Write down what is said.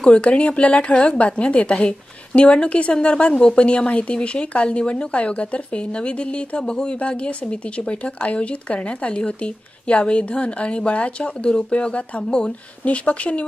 कुलकर्णी आपल्याला ठळक बातम्या देत आहे. निवडणुकीसंदर्भात गोपनीय माहितीविषयी काल निवडणूक आयोगातर्फे नवी दिल्ली इथं बहुविभागीय समितीची बैठक आयोजित करण्यात आली होती. यावेळी धन आणि बळाच्या दुरुपयोगा थांबवून निष्पक्ष.